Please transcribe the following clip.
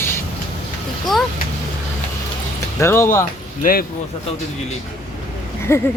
टिकू. धर बाबा, लय सतावते तुझी लेक.